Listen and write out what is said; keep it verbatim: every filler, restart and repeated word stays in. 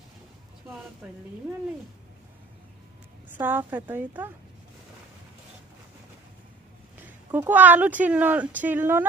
साफ है तो ये तो। कुकू आलू छीलनो छीलनो ना।